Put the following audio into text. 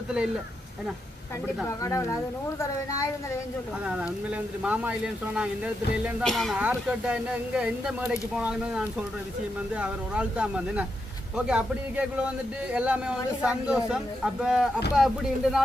இடத்துல இல்லை என்ன? கண்டிப்பா கடவுள் அது 100 தடவை 1000 தடவைன்னு சொல்லுவாங்க. அதான் அதான் உண்மையிலே வந்துட்டு மாமா இல்லைன்னு சொன்னா நாங்கள் இந்த இடத்துல இல்லைன்னு தான் நான் யார் கேட்டா என்ன எங்கே எந்த மேடைக்கு போனாலுமே நான் சொல்கிற விஷயம் வந்து அவர் ஒரு ஆள் தான் வந்து என்ன. ஓகே, அப்படி இருக்கக்குள்ள வந்துட்டு எல்லாமே வந்து சந்தோஷம். அப்போ அப்படி இந்த நாள்.